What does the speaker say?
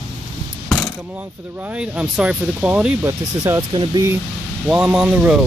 Come along for the ride. I'm sorry for the quality, but this is how it's going to be while I'm on the road.